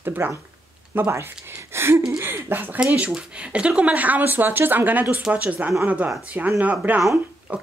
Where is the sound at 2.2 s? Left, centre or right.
Right.